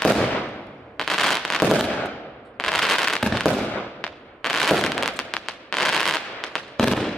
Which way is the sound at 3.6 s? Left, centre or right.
Left.